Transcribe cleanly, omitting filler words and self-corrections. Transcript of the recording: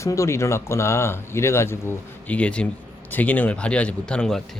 충돌이 일어났거나 이래가지고 이게 지금 제 기능을 발휘하지 못하는 것 같아요.